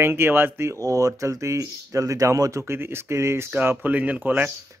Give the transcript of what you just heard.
की आवाज़ थी और चलती चलती जाम हो चुकी थी, इसके लिए इसका फुल इंजन खोला है।